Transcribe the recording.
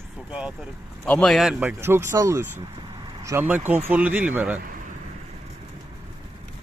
Sokağa atarım. Ama yani bak çok sallıyorsun. Şu an ben konforlu değilim Eren.